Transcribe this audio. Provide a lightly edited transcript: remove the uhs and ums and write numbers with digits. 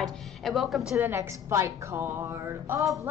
And welcome to the next fight card of